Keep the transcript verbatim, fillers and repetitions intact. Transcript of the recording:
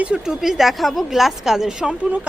কিছু two piece দেখাবো glass কাজের, সম্পূর্ণ।